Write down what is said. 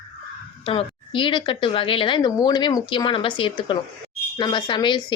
நம்ம ஈடுகட்டு வகையில் தான் இந்த மூணுமே முக்கியமாக நம்ம சேர்த்துக்கணும். நம்ம சமையல்.